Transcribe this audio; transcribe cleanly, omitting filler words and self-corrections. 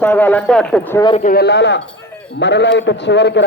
సాగాలంటే అటు చివరికి వెళ్ళాలా, మరలా ఇటు చివరికి.